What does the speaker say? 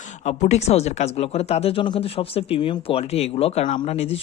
Boutiques হাউসের কাজগুলো করে, তাদের জন্য কিন্তু সবচেয়ে প্রিমিয়াম কোয়ালিটি এগুলো, কারণ আমরা নিজস্ব।